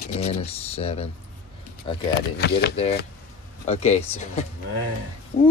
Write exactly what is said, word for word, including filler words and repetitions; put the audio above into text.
And a seven. Okay, I didn't get it there. Okay, so Oh, man.